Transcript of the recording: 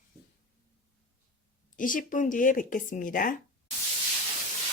20분 뒤에 뵙겠습니다.